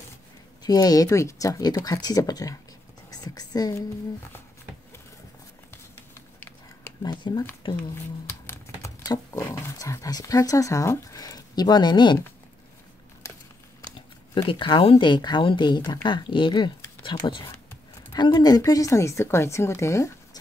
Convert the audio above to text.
뒤에 얘도 있죠? 얘도 같이 접어줘요. 쓱쓱. 마지막도 접고, 자, 다시 펼쳐서 이번에는 여기 가운데에다가 얘를 접어줘요. 한 군데는 표시선이 있을 거예요, 친구들.